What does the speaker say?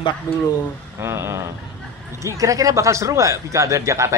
Dulu. Kira-kira bakal seru nggak Pilkada Jakarta?